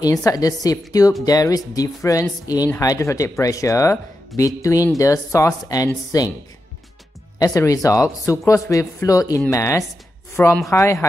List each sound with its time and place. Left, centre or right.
0.0 s speech: centre
7.3 s speech: centre